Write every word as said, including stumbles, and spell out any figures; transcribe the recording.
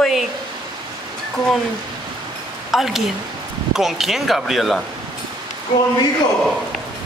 Con alguien. ¿Con quién, Gabriela? Conmigo.